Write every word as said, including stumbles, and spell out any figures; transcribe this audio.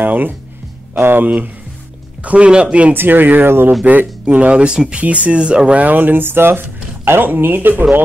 Um, clean up the interior a little bit. You know, there's some pieces around and stuff. I don't need to put all